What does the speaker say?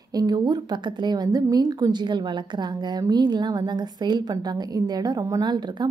எங்கள் ஊர் பக்கத்துலேயே வந்து மீன் குஞ்சுகள் வளர்க்குறாங்க. மீன்லாம் வந்து அங்கே சேல் பண்ணுறாங்க. இந்த இடம் ரொம்ப நாள் இருக்கா.